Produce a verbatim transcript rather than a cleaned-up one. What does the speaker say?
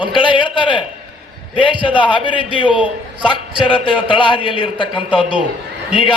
ಒಂದ್ ಕಡೆ ಹೇಳ್ತಾರೆ, ದೇಶದ ಅಭಿವೃದ್ಧಿಯು ಸಾಕ್ಷರತೆಯ ತಳಹದಿಯಲ್ಲಿ ಇರ್ತಕ್ಕಂಥದ್ದು. ಈಗ.